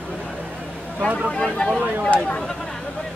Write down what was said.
समुद्र बल्ल एउटा आइपुग्यो।